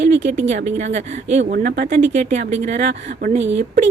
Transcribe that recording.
கேள்வி கேட்டீங்க அப்படிங்கிறாங்க. ஏ உன்னை பார்த்தாண்டி கேட்டேன் அப்படிங்கிறாரா. உடனே எப்படி